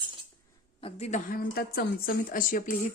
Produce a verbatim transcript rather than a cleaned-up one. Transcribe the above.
अगदी दहा मिनिटात चमचमीत अशी आपली ही.